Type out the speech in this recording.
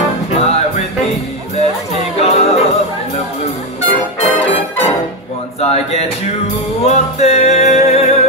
Fly with me, let's take off in the blue. Once I get you up there.